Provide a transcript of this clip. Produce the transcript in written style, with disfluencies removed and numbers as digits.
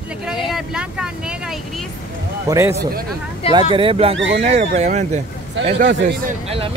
Le quiero agregar blanca, negra y gris. Por eso. La querés blanco con negro prácticamente. Entonces.